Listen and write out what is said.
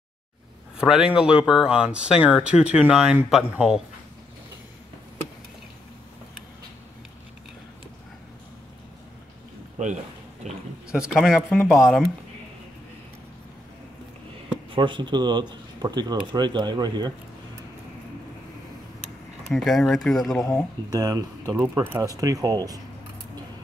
Threading the looper on Singer 229 buttonhole. Right there. Thank you. So it's coming up from the bottom. First into the particular thread guide right here. Okay, right through that little hole. Then the looper has three holes.